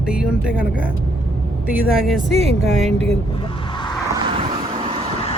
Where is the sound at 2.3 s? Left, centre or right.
Right.